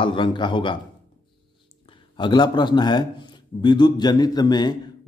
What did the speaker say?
रंग का होगा। अगला प्रश्न है, विद्युत जनित्र में